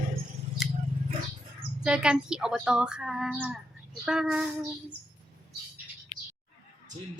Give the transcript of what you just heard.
เจอกันที่อบตค่ะ บ๊ายบาย